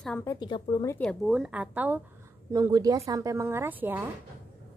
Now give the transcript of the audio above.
Sampai 30 menit ya bun, atau nunggu dia sampai mengeras ya.